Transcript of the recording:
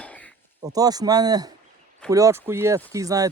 Отож, в мене в кульочку є такий, знаєте,